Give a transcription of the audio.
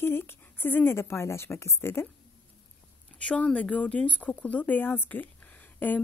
Sizinle de paylaşmak istedim. Şu anda gördüğünüz kokulu beyaz gül.